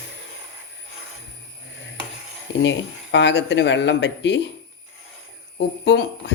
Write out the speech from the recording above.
ഇനി പാകത്തിന് വെള്ളം പറ്റി ഉപ്പും.